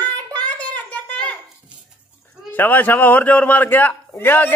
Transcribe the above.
शाबाश शाबाश, होर जोर मार। गया गया।